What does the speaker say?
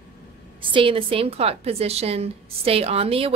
Stay in the same clock position, stay on the